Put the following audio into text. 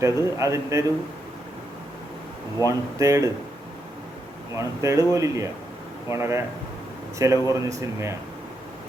മറ്റത് അതിന്റെ ഒരു 1/3 പോലില്ല, വളരെ ചിലവ് കുറഞ്ഞ സിനിമയാണ്.